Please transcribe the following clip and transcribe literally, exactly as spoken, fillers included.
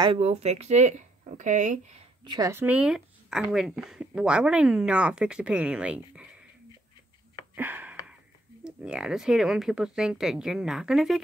I will fix it, okay? Trust me. I would, why would I not fix the painting? Like, yeah, I just hate it when people think that you're not gonna fix